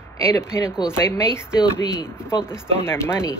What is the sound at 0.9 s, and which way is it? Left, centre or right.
Speech, centre.